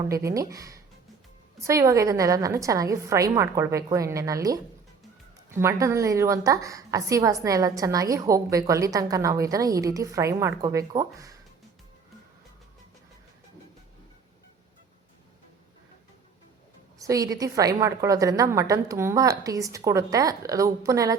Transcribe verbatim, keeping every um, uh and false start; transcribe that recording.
ಹಾಕ್ಕೊಂಡಿದ್ದೀನಿ. ಸೊ ಇವಾಗ ಇದನ್ನೆಲ್ಲ ನಾನು ಚೆನ್ನಾಗಿ ಫ್ರೈ ಮಾಡ್ಕೊಳ್ಬೇಕು ಎಣ್ಣೆಯಲ್ಲಿ. ಮಟನಲ್ಲಿರುವಂಥ ಹಸಿ ವಾಸನೆ ಎಲ್ಲ ಚೆನ್ನಾಗಿ ಹೋಗಬೇಕು. ಅಲ್ಲಿ ತನಕ ನಾವು ಇದನ್ನು ಈ ರೀತಿ ಫ್ರೈ ಮಾಡ್ಕೋಬೇಕು. ಸೊ ಈ ರೀತಿ ಫ್ರೈ ಮಾಡ್ಕೊಳ್ಳೋದ್ರಿಂದ ಮಟನ್ ತುಂಬ ಟೇಸ್ಟ್ ಕೊಡುತ್ತೆ. ಅದು ಉಪ್ಪನ್ನೆಲ್ಲ.